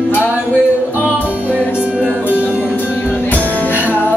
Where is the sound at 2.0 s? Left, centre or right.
Left.